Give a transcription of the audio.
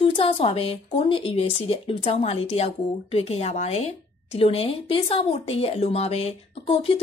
ထူးခြားစွာပဲ9နှစ်အရွယ်ရှိတဲ့လူချောင်းမလေးတယောက်ကိုတွေ့ခဲ့ရပါတယ်။ဒီလိုနဲ့ပေးစားဖို့တရက်အလိုမှာပဲအကိုဖြစ်